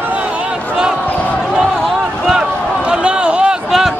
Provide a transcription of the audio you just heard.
الله أكبر، الله أكبر.